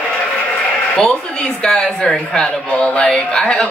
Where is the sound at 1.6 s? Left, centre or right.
Centre.